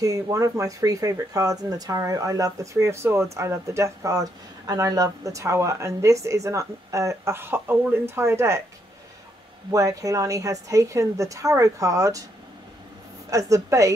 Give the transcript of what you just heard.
To one of my three favourite cards in the tarot. I love the Three of Swords, I love the Death card, and I love the Tower. And this is a whole entire deck where Kaylani has taken the tarot card as the base.